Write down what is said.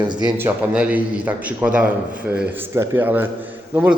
Zdjęcia paneli i tak przykładałem w sklepie, ale no może.